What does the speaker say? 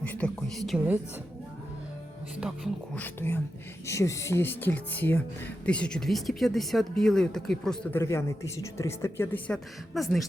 Ось такий стілець. Ось так він коштує. Ще ось є стільці 1250 білий, отакий просто дерев'яний 1350. На знижці.